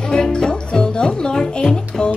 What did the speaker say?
We're cold, oh Lord, ain't it cold?